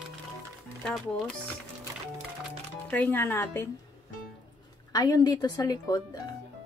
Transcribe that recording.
Tapos, try nga natin. Ayon dito sa likod,